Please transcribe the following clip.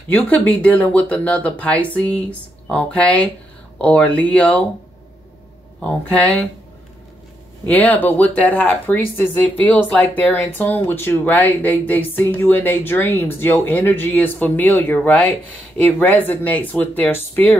You could be dealing with another Pisces, okay? Or Leo, okay? Yeah, but with that High Priestess, it feels like they're in tune with you, right? They see you in their dreams. Your energy is familiar, right? It resonates with their spirit.